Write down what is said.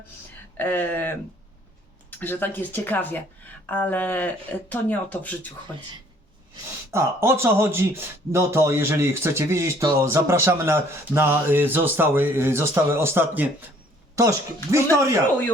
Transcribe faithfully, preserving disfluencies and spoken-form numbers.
E, że tak jest ciekawie, ale to nie o to w życiu chodzi. A o co chodzi? No to jeżeli chcecie wiedzieć, to zapraszamy na, na y, zostały, y, zostały ostatnie. Tośk, Wiktoria! Fruju.